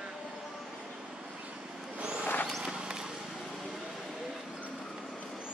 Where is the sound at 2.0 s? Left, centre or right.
Right.